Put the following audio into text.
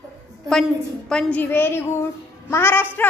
Panaji. Very good. Maharashtra.